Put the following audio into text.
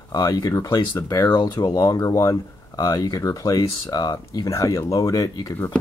You could replace the barrel to a longer one. You could replace even how you load it. You could replace